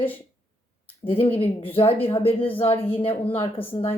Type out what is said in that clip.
Dediğim gibi güzel bir haberiniz var. Yine onun arkasından.